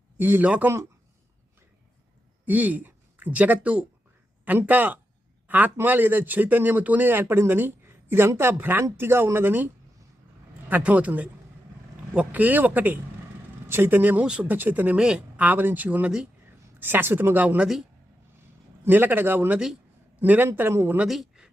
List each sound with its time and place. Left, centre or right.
0.2 s speech: right
0.4 s speech: right
2.5 s a man's voice: right
14.9 s speech: centre
15.4 s speech: right
18.9 s a man's voice: right
21.1 s a sound: centre